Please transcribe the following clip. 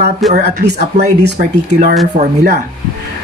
Copy or at least apply this particular formula.